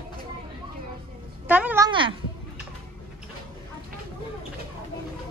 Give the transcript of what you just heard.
தமிழ் வாங்க.